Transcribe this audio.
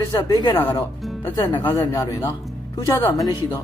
ဆက်ပေးခဲ့တာကတော့သက်သက်နဂါးဆက်များတွင်သာထူးခြားစွာမလက်ရှိသော။